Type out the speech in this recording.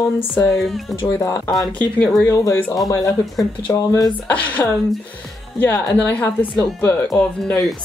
on, so enjoy that. And keeping it real, those are my leopard print pajamas. Yeah, and then I have this little book of notes.